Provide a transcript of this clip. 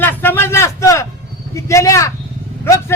समजलं असतं की गेल्या लोकसभे.